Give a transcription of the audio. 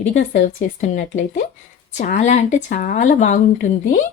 విడిగా సర్వ్ చేసుకున్నట్లయితే చాలా అంటే చాలా బాగుంటుంది.